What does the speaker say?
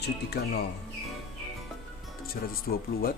730, 720 watt.